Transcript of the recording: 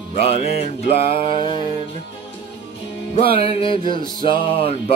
Running blind, running into the sun.